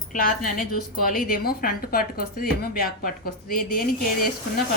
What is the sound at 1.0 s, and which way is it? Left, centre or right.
A woman's voice, left.